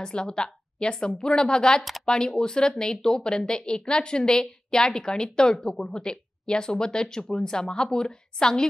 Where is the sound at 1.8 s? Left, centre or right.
Centre.